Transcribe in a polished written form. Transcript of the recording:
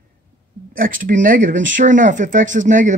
x to be negative. And sure enough, if x is negative,